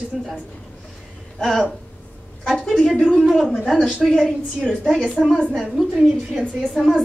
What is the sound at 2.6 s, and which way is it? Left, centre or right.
A woman's voice, centre.